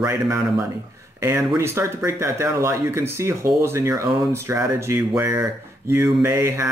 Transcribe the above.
Right amount of money. And when you start to break that down a lot, you can see holes in your own strategy where you may